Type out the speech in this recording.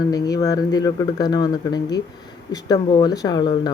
ഉണ്ടെങ്കിൽ വേറെ എന്തെങ്കിലുമൊക്കെ എടുക്കാനോ വന്നിക്കണമെങ്കിൽ ഇഷ്ടം പോലെ ഷാളുകളുണ്ടാവും.